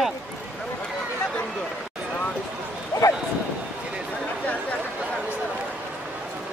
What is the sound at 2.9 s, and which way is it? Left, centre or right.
Dog, left.